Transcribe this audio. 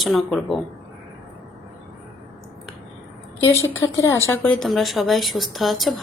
আলোচনা করব। প্রিয় শিক্ষার্থীরা, আশা করি তোমরা সবাই সুস্থ আছো।